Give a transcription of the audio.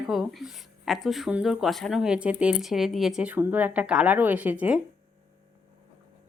দেখো এত সুন্দর কষানো হয়েছে, তেল ছেড়ে দিয়েছে, সুন্দর একটা কালারও এসেছে।